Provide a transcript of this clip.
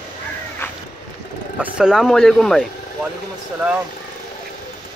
अस्सलाम वालेकुम भाई। वालेकुम अस्सलाम।